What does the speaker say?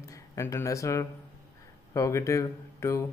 International Fugitive 2.